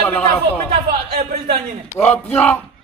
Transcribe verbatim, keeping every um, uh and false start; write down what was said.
N bɛ taa fɔ n bɛ taa fɔ président ɲɛnɛ. Ah bien.